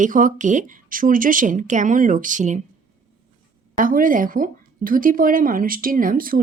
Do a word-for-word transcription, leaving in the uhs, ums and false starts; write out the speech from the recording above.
লেখককে সূর্য সেন কেমন লোক ছিলেন? তাহলে দেখো, ধুতি পরা মানুষটির নাম।